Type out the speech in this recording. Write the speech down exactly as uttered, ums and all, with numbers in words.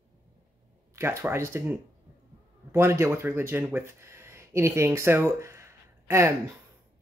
got to where I just didn't want to deal with religion, with anything. So, um,